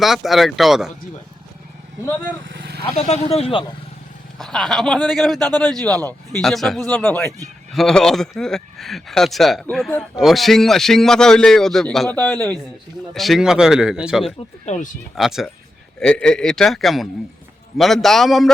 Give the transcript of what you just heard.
দাঁত আর একটা অদাঁত। জি ভাই, ওনাদের আদাতা গোটা বেশি ভালো, আমাদের এখানে দাদাটা বেশি ভালো। হিসাবটা বুঝলাম না ভাই। আচ্ছা, ও শিং মাথা হইলে ওদের ভালো। মাথা হইলে হয়েছে। শিং মাথা হইলে হইলে চলে। প্রত্যেকটা হইছে। আচ্ছা, এটা কেমন মানে দাম আমরা?